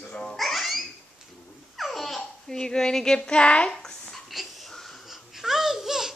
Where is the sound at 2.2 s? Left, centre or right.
Centre.